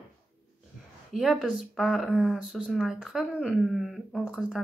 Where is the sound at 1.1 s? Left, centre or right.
Centre.